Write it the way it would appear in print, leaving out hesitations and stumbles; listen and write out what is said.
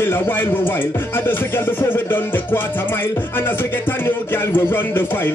A while we while. I does a girl before we done the quarter mile. And as we get a new girl, we run the file.